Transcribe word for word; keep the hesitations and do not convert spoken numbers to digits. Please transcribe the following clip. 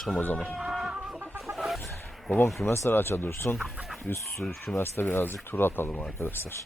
O zaman. Babam kümesler aça dursun. Biz şu kümeste birazcık tur atalım arkadaşlar.